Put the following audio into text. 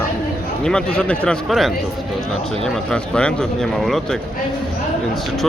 Nie ma tu żadnych transparentów, to znaczy nie ma transparentów, nie ma ulotek, więc czy